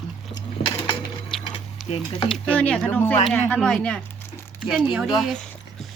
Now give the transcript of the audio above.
แกงกะทิ เออเนี่ยขนมเส้นเนี่ยอร่อยเนี่ย เส้นเหนียวดี